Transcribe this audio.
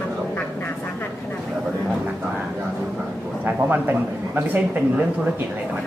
หนักหนาสาหัสขนาดไหน หนักมาก ใช่เพราะมันไม่ใช่เป็นเรื่องธุรกิจอะไรแต่มัน